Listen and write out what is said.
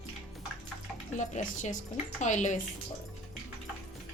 ఇలా ప్రెస్ చేసుకుని ఆయిల్లో వేసుకోవడం.